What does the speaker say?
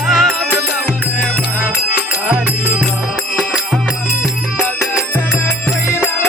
বাঁধলাম রে বাড়ি ঘর।